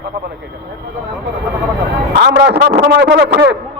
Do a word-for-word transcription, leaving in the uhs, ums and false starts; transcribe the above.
আমরা সব সময় বলেছি।